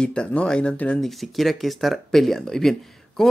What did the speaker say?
¿No? Ahí no tienes ni siquiera que estar peleando. Y bien, como